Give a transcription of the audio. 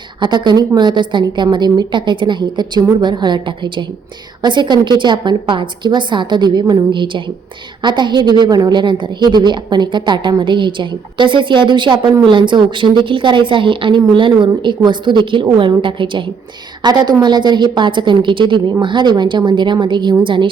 आता कणिक मळत असताना त्यामध्ये मीठ टाकायचं नाही, तर चिमूटभर हळद टाकायची आहे. असे कणकेचे आपण 5 किंवा 7 दिवे बनवून घ्यायचे आहे. आता हे दिवे बनवल्यानंतर हे दिवे आपण एका ताटामध्ये घ्यायचे आहे. तसेच या दिवशी आपण मुलांचं औक्षण देखील करायचं आहे आणि मुलांवरून एक वस्तू देखील ओवाळून टाकायची आहे. आता तुम्हाला जर हे 5 कणकेचे दिवे महादेवांच्या मंदिरामध्ये घेऊन जाणे